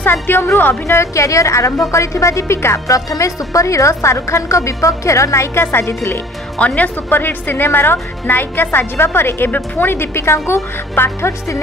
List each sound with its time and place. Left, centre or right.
0.0 s a woman's voice: left
0.9 s a woman's voice: left
2.9 s a woman's voice: left
6.6 s speech: left
7.1 s a woman's voice: left